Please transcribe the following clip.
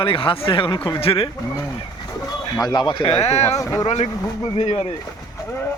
মালিক হাসছে এখন খুব জোরে। মাছ লাফাচ্ছে তাই খুব হাসছে। হ্যাঁ, মালিক খুব খুশি এবারে।